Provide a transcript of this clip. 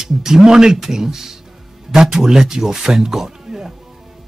Demonic things that will let you offend God.